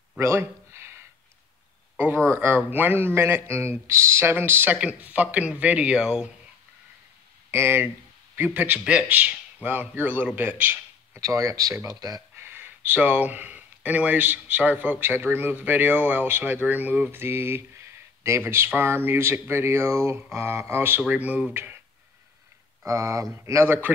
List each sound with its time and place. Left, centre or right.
0.2 s a sound: right
2.0 s a man's voice: right
4.4 s a man's voice: right
4.7 s a man's voice: right
5.9 s speech: centre
7.5 s a man's voice: right
8.5 s a man's voice: right
11.1 s speech: right
11.9 s speech: right
12.4 s a man's voice: right
21.1 s a man's voice: right
22.8 s speech: right
23.6 s a man's voice: right